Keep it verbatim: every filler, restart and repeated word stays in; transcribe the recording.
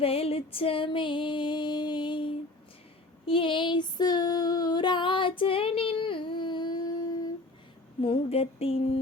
வெளிச்சமே. இயேசு ராஜனின் முகத்தின்.